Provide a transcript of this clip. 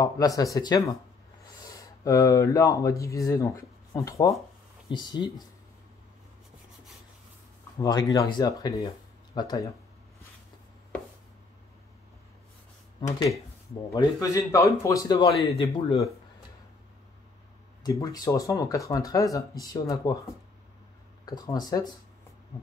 Alors là, c'est la septième. Là, on va diviser donc en 3. Ici. On va régulariser après la taille, hein. Ok. Bon, on va les peser une par une pour essayer d'avoir des boules qui se ressemblent. Donc 93. Ici, on a quoi? 87.